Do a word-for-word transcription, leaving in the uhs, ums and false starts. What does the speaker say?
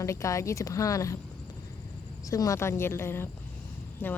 นาฬิกายี่สิบห้านะครับ ซึ่งมาตอนเย็นเลยนะครับ ในวัน